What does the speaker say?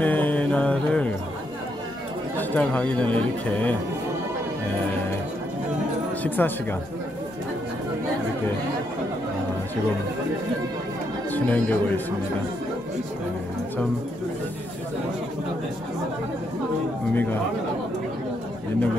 세미나를 시작하기 전에 이렇게 식사 시간 이렇게 지금 진행되고 있습니다. 참 의미가 있는.